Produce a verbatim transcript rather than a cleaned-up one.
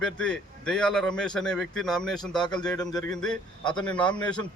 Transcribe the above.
అభ్యర్థి దెయ్యాల రమేష్ అనే వ్యక్తి నామినేషన్ దాఖలు చేయడం జరిగింది. అతని నామినేషన్.